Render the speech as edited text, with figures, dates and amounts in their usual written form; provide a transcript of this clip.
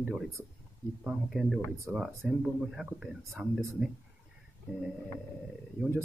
料率、一般保険料率は1000分の100.3ですね。40